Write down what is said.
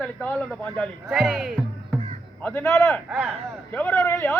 அளித்தால் அந்த பாஞ்சாலி. சரி. அதனால கௌரவர்கள் யார்?